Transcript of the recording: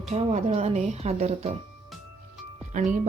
मोठ्या वादळाने हादरतं आणि.